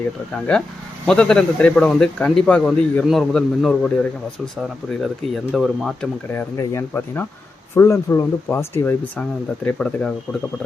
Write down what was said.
இருக்காங்க. மொத்தத்தில் இந்த திரைப்படம் வந்து கண்டிப்பாக வந்து 200 முதல் 300 கோடி வரைக்கும் வசூல் சாதனை புரிகிறதுக்கு எந்த ஒரு மாற்றமும் கிடையாதுங்க. ஏன்னு பார்த்தீங்கன்னா full and full வந்து பாசிட்டிவ் வைப்ஸாங்க இந்த திரைப்படத்துக்காக கொடுக்கப்பட்ட.